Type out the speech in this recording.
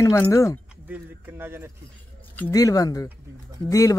बंधु। दिल ना जाने थी। दिल बंधु, दिल।